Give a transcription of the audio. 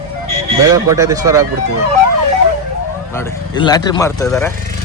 ಬೇಗ ಕೋಟ್ಯಾಧೀಶ್ವರ ಆಗ್ಬಿಡ್ತೀವಿ. ನೋಡಿ, ಇಲ್ಲಿ ಲ್ಯಾಟ್ರಿ ಮಾಡ್ತಾ ಇದ್ದಾರೆ.